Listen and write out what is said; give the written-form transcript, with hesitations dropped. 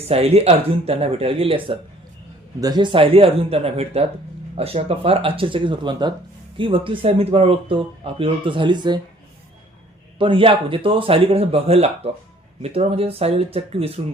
सायली अर्जुन त्यांना भेटायला गेले असतात. जसे सायली अर्जुन त्यांना भेटतात, अशा का फार आश्चर्यचकित होत म्हणतात की वकील साहेब, मी तुम्हाला ओळखतो, आपली ओळख तर झालीच आहे. पण या म्हणजे तो सायलीकडे बघायला लागतो मित्रांनो, म्हणजे सायलीला चक्क विसरून.